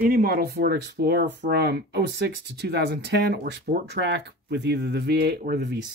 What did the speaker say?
Any model Ford Explorer from 06 to 2010 or Sporttrac with either the V8 or the V6.